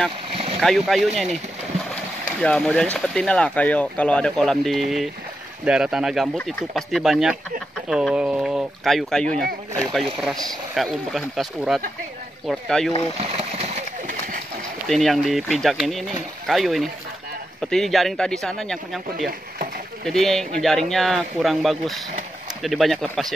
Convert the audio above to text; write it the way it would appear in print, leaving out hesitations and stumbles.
Kayu-kayunya ini. Ya modelnya seperti inilah, kayak kalau ada kolam di daerah tanah gambut itu pasti banyak kayu-kayunya, kayu-kayu keras, kayak bekas-bekas urat kayu. Seperti ini yang dipijak ini kayu ini. Seperti ini jaring tadi sana nyangkut-nyangkut dia. Jadi jaringnya kurang bagus, jadi banyak lepas ya.